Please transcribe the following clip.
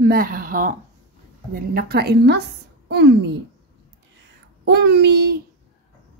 معها. نقرأ النص. أمي. أمي.